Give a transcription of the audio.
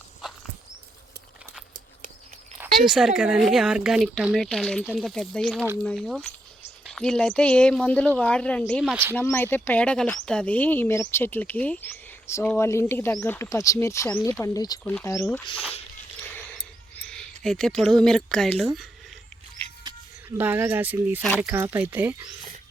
చూసారు కదండి ఆర్గానిక్ టమాటాలు ఎంతెంత పెద్దగా ఉన్నాయో. వీళ్ళైతే ఏ మందులు వాడరండి. మా చిన్నమ్మ అయితే పేడ కలుపుతుంది ఈ మిరప చెట్లకి. సో వాళ్ళ ఇంటికి తగ్గట్టు పచ్చిమిర్చి అన్నీ పండించుకుంటారు. అయితే పొడుగు మిరపకాయలు బాగా కాసింది ఈసారి కాపు అయితే.